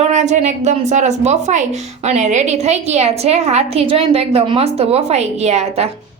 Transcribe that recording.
ચણા છે ને એકદમ સરસ બફાઈ અને રેડી થઈ ગયા છે. હાથથી જોઈને તો એકદમ મસ્ત બફાઈ ગયા હતા.